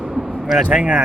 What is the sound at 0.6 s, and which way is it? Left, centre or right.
Speech, right.